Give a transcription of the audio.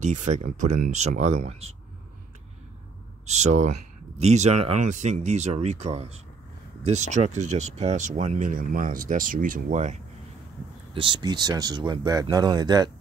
Defect and put in some other ones. So these are, I don't think these are recalls. This truck has just passed 1 million miles. That's the reason why the speed sensors went bad. Not only that,